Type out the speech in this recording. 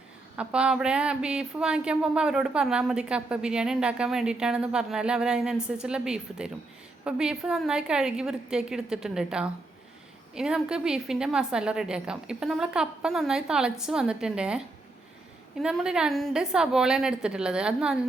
അപ്പോൾ അവിടെ ബീഫ് വാങ്ങിക്കാൻ പോകുമ്പോൾ അവരോട് പറഞ്ഞാൽ മതി, കപ്പ ബിരിയാണി ഉണ്ടാക്കാൻ വേണ്ടിയിട്ടാണെന്ന് പറഞ്ഞാൽ അവരതിനനുസരിച്ചുള്ള ബീഫ് തരും. അപ്പോൾ ബീഫ് നന്നായി കഴുകി വൃത്തിയാക്കി എടുത്തിട്ടുണ്ട് കേട്ടോ. ഇനി നമുക്ക് ബീഫിന്റെ മസാല റെഡിയാക്കാം. ഇപ്പം നമ്മൾ കപ്പ നന്നായി തിളച്ച് വന്നിട്ടുണ്ട്. ഇനി നമ്മൾ 2 സബോളയാണ് എടുത്തിട്ടുള്ളത്. അത്.